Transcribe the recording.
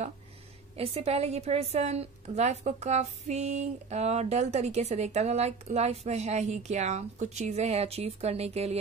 इससे पहले ये पर्सन लाइफ को काफ़ी डल तरीके से देखता था, लाइक लाइफ में है ही क्या, कुछ चीज़ें हैं अचीव करने के लिए।